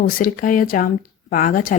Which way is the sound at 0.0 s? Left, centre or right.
Left.